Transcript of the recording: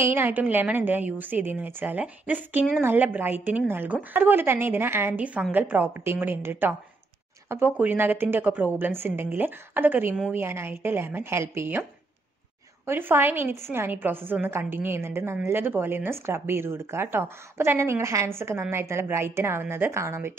മെയിനായിട്ടും ലെമൺ എന്തിനാണ് യൂസ് ചെയ്തതെന്ന് വെച്ചാൽ ഇത് സ്കിന്നിന് നല്ല ബ്രൈറ്റനിങ് നൽകും. അതുപോലെ തന്നെ ഇതിന് ആൻറ്റി ഫംഗൽ പ്രോപ്പർട്ടിയും കൂടി ഉണ്ട് കേട്ടോ. അപ്പോൾ കുഴിനഖത്തിന്റെ ഒക്കെ പ്രോബ്ലംസ് ഉണ്ടെങ്കിൽ അതൊക്കെ റിമൂവ് ചെയ്യാനായിട്ട് ലെമൺ ഹെൽപ്പ് ചെയ്യും. ഒരു 5 മിനിറ്റ്സ് ഞാൻ ഈ പ്രോസസ്സ് ഒന്ന് കണ്ടിന്യൂ ചെയ്യുന്നുണ്ട്. നല്ലതുപോലെ ഒന്ന് സ്ക്രബ് ചെയ്ത് കൊടുക്കുക കേട്ടോ. അപ്പോൾ തന്നെ നിങ്ങളുടെ ഹാൻഡ്സ് ഒക്കെ നന്നായിട്ട് നല്ല ബ്രൈറ്റൻ ആവുന്നത് കാണാൻ പറ്റും.